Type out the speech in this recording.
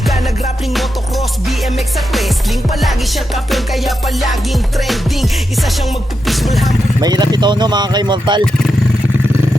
Na grappling, motocross, BMX at wrestling. Palagi siyang kampiyon kaya palaging trending. Isa siyang magpipishball humble. Mahirap ito, no, mga ka-immortal.